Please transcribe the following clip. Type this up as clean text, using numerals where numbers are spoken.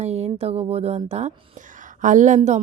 ಏನು ತೊಗೋಬೋದು ಅಂತ. ಅಲ್ಲಂತೂ.